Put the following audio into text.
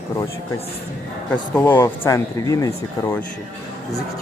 Коротше, якась столова в центрі Вінниці, коротше.